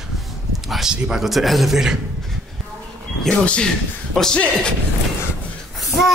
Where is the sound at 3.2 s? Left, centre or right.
Centre.